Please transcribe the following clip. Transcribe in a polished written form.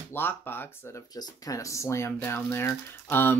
lockbox that I've just kind of slammed down there.